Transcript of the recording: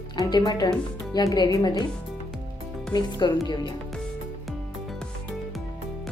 आणि ते मटण या ग्रेव्हीमध्ये मिक्स करून घेऊया.